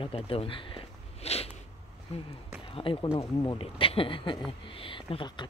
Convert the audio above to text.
Talaga doon. Ayoko nang umulit. Nakaka.